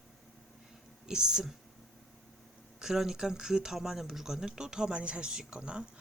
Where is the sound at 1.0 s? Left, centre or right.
Centre.